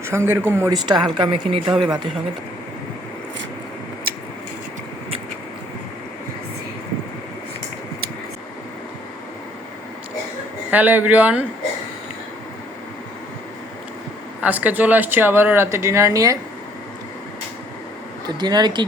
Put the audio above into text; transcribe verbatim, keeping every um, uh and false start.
সঙ্গে এরকম মরিচটা হালকা মেখে নিতে হবে ভাতের সঙ্গে। হ্যালো এভরিওয়ান, আজকে চলে আসছি আবারও রাতে ডিনার নিয়ে। তো ডিনারে কি?